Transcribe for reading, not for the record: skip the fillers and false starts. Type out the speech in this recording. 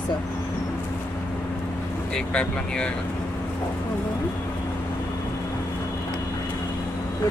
एक पाइपलाइन ये आएगा।